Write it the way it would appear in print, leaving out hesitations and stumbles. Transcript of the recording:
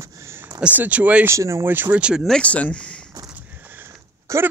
A situation in which Richard Nixon could have